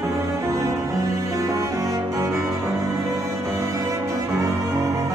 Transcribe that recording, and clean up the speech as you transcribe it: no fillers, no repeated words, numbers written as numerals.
(no speech)